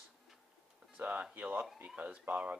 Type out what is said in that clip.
Let's heal up because Balrog.